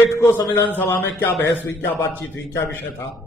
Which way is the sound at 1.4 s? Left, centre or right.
Left.